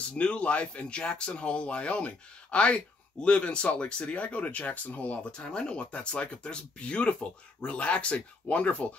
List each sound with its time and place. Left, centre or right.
0.1 s speech: left